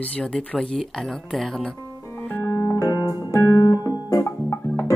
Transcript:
Mesures déployées à l'interne.